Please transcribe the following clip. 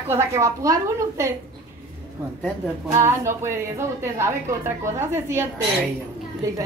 Cosa que va a pujar uno usted. Contento. Ah, no, pues eso usted sabe que otra cosa se siente. Ay, diferente.